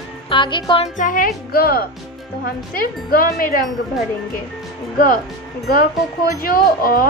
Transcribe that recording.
आगे कौन सा है? ग। तो हम सिर्फ ग में रंग भरेंगे। ग, ग को खोजो और।